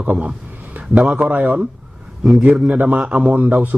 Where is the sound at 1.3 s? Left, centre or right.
Right.